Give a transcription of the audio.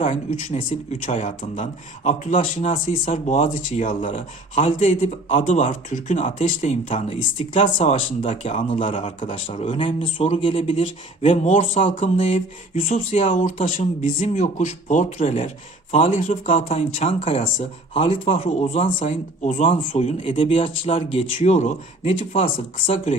Üç Nesil Üç Hayatından, Abdullah Şinasi Hisar Boğaziçi Yalıları, Halide Edip Adı Var Türk'ün Ateşle İmtihanı, İstiklal Savaşı'ndaki anıları arkadaşlar önemli soru gelebilir ve Mor Salkımlı Ev, Yusuf Ziya Ortaş'ın Bizim Yokuş Portreler, Falih Rıfkı Atay'ın Çankaya'sı, Halit Fahri Ozansoy'un Edebiyatçılar Geçiyor'u, Necip Fazıl Kısakürek.